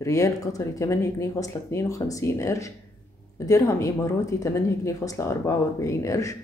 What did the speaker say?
ريال قطري 8 جنيه فاصلة 52 قرش، درهم إماراتي 8 جنيه فاصلة 44 قرش.